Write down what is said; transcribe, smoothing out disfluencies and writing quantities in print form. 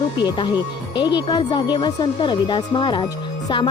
रूप येत आहे. 1 एकर जागेवर संत रविदास महाराज.